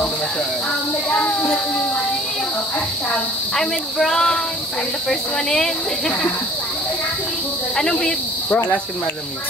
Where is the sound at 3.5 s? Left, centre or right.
Centre.